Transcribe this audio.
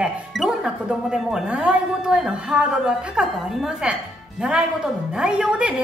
どんな子供でも習い事へのハードルは高くありません。習い事の内容で